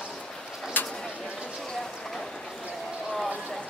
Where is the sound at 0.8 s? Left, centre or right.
Left.